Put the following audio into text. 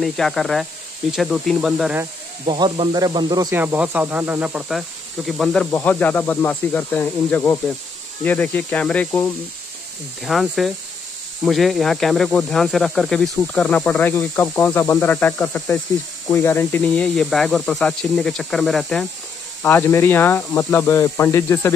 नहीं क्या कर रहा है। पीछे 2-3 बंदर हैं, बहुत बंदर है। बंदरों से यहाँ बहुत सावधान रहना पड़ता है क्योंकि बंदर बहुत ज़्यादा बदमाशी करते हैं इन जगहों पे। ये देखिए, कैमरे को ध्यान से, मुझे यहाँ कैमरे को ध्यान से रख करके भी शूट करना पड़ रहा है क्योंकि कब कौन सा बंदर अटैक कर सकता है इसकी कोई गारंटी नहीं है। ये बैग और प्रसाद छीनने के चक्कर में रहते हैं। आज मेरी यहाँ मतलब पंडित जी से भी।